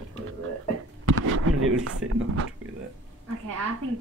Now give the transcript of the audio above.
Toilet. I'm literally sitting on the toilet. Okay, I think.